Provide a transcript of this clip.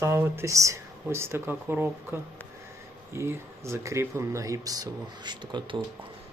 Ставитись ось така коробка і закріпимо на гіпсову штукатурку.